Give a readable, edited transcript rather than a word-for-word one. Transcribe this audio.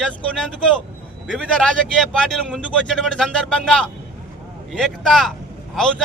చేసుకునేందుకు వివిధ రాజకీయ పార్టీలు ముందుకు వచ్చేటువంటి సందర్భంగా ఏకతా హౌస్.